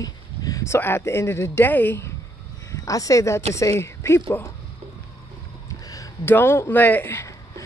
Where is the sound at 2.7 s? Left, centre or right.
Left.